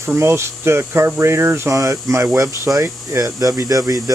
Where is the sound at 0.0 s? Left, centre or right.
Right.